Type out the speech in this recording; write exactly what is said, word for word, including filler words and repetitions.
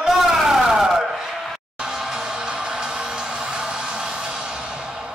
Match.